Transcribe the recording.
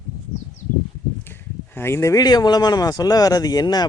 இந்த வீடியோ மூலமாக நம்ம சொல்ல வர்றது என்ன?